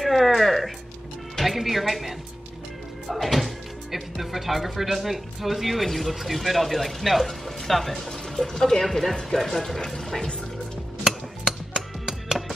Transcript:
I can be your hype man. Okay. If the photographer doesn't pose you and you look stupid, I'll be like, no, stop it. Okay, that's good, that's good. Thanks.